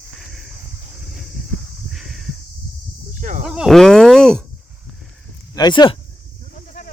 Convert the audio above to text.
오! Nice!